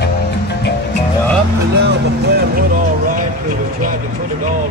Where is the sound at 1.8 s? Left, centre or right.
Right.